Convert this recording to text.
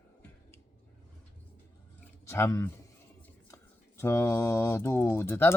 잠. 저도 이제 다른.